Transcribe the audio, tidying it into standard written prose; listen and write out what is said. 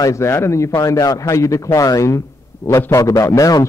That, and then you find out how you decline. Let's talk about nouns.